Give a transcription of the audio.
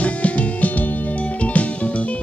(no speech)